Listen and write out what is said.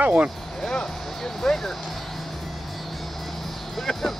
That one. Yeah, they're getting bigger. Look at this.